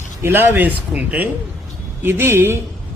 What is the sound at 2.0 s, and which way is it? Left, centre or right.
Speech, right.